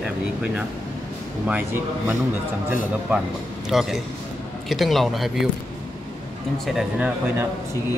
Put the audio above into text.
ꯍꯥꯏꯕꯗꯤ ꯑꯩꯈꯣꯏꯅ ꯍꯨꯃꯥꯏꯁꯤ ꯃꯅꯨꯡꯗ ꯆꯪꯁꯤꯜꯂꯒ ꯄꯥꯟꯕ꯫ ꯑꯣꯀꯦ, ꯈꯤꯇꯪ ꯂꯥꯎꯅ ꯍꯥꯏꯕꯤꯌꯨ꯫ ꯏꯟꯁꯦꯠ ꯍꯥꯏꯁꯤꯅ ꯑꯩꯈꯣꯏꯅ ꯁꯤꯒꯤ꯫